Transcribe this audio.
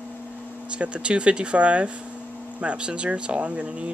It's got the 255 map sensor. It's all I'm going to need.